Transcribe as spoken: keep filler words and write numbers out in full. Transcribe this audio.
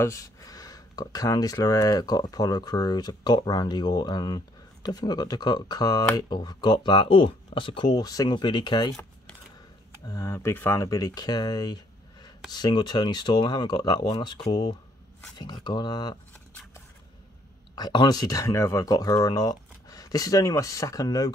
Got Candice LeRae, got Apollo Crews, I've got Randy Orton. Don't think I got Dakota Kai. Oh, got that. Oh, that's a cool single Billie Kay. Uh, big fan of Billie Kay. Single Toni Storm. I haven't got that one. That's cool. I think I got that. I honestly don't know if I've got her or not. This is only my second logo.